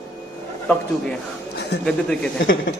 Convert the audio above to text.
पक चुके हैं गंदे तरीके से।